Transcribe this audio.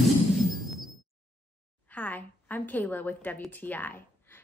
Hi, I'm Kayla with WTI.